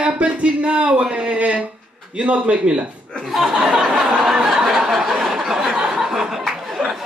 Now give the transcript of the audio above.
Up until now, you not make me laugh.